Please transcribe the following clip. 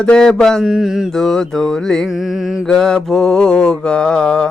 ಬಂದುದು ಲಿಂಗ ಭೋಗ.